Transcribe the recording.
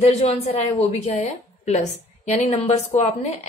इधर जो आंसर आया वो भी क्या है, प्लस, यानी नंबर्स को आपने